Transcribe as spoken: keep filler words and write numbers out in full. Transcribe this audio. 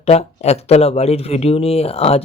একটা একতলা বাড়ির ভিডিও নিয়ে আজ।